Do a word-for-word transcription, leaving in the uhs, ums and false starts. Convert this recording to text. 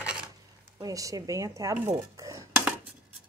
Vou encher bem até a boca.